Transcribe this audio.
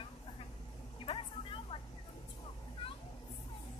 You better slow down, like you're gonna.